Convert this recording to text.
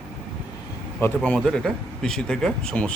অতএব আমাদের এটা পিসি থেকে সমস্যা।